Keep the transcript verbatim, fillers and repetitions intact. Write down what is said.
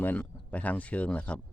เหมือนไปทางเชิงนะครับ